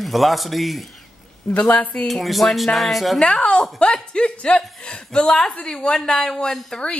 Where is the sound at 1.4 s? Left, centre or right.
Centre.